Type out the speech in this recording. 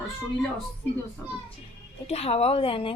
শরীরে অস্থিরতা হচ্ছে। একটু হাওয়াও দেয় না।